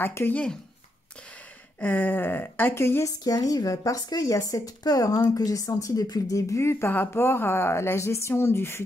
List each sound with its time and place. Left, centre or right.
0.0 s speech: left
0.3 s speech: centre
1.8 s speech: left
3.1 s speech: left